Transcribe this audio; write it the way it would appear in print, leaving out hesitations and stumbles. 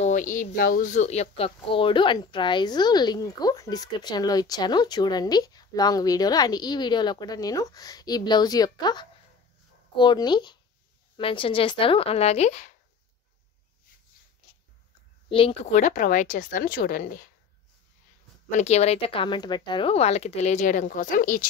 ఈ బ్లౌజ్ యొక్క code and price link డిస్క్రిప్షన్లో ఇచ్చాను, చూడండి లాంగ్ వీడియోలో. అండ్ ఈ వీడియోలో కూడా నేను ఈ బ్లౌజ్ యొక్క కోడ్ని మెన్షన్ చేస్తాను, అలాగే లింక్ కూడా ప్రొవైడ్ చేస్తాను, చూడండి. మనకి ఎవరైతే కామెంట్ పెట్టారో వాళ్ళకి తెలియజేయడం కోసం ఈ.